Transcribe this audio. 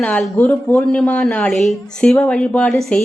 ஆனால் குரு பூர்ணிமா நாளில் சிவ வழிபாடு.